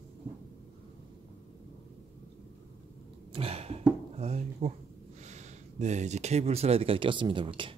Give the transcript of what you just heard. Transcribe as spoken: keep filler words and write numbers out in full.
아이고. 네, 이제 케이블 슬라이드까지 꼈습니다. 이렇게.